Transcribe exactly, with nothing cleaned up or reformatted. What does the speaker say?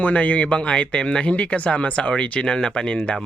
Muna yung ibang item na hindi kasama sa original na paninda mo.